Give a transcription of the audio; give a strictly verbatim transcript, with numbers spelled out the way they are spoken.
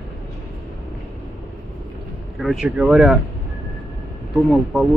Короче говоря, думал, получится.